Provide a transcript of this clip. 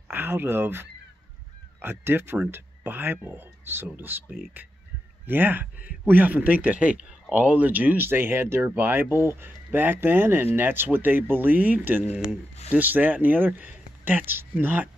Out of a different Bible, so to speak. Yeah, we often think that, hey, all the Jews, they had their Bible back then, and that's what they believed, and this, that, and the other. That's not